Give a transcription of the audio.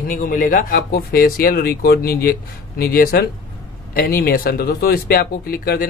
देखने को मिलेगा आपको facial recognition animation. तो दोस्तों इस पे आपको क्लिक कर देना।